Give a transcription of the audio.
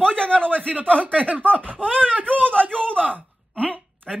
Apoyan a los vecinos. Entonces, ¡ay, ayuda, ayuda!